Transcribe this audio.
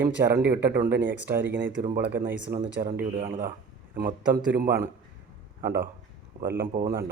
ചിരണ്ടി ഇട്ടിട്ടുണ്ട്. ഇനി എക്സ്ട്രാ ഇരിക്കുന്ന ഈ തുരുമ്പുകളൊക്കെ നൈസിനൊന്ന് ചിരണ്ടി വിടുകയാണ്. ഇത് മൊത്തം തുരുമ്പാണ് കണ്ടോ, അതെല്ലാം പോകുന്നുണ്ട്.